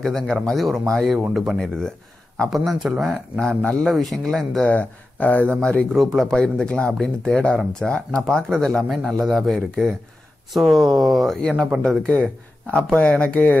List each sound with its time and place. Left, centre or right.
0.0 s speech: centre
1.6 s speech: centre
2.5 s speech: centre
3.3 s a man's voice: centre
4.6 s a man's voice: centre
12.7 s a man's voice: centre